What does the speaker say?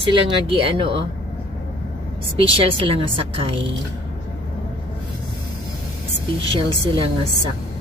Sila nga gi ano oh. Special sila nga sakay. Special sila nga sakay.